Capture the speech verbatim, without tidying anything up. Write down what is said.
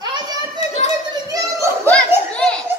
All y'all take a picture together. Watch this.